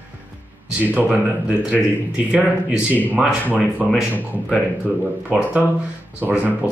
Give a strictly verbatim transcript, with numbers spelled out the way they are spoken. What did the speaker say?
You see it open the trading ticker. You see much more information comparing to the web portal. So for example,